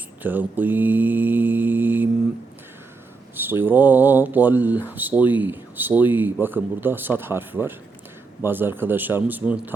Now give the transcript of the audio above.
Müstakim. Sıratal sı. Bakın burada sat harfi var. Bazı arkadaşlarımız bunu